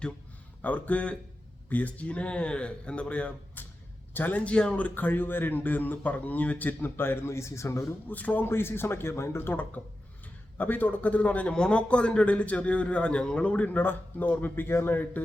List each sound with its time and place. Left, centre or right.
0.6 s a man's voice: left
8.0 s a man's voice: left
8.4 s a man's voice: left
13.7 s a man's voice: left